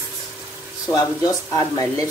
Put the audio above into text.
So I will just add my left.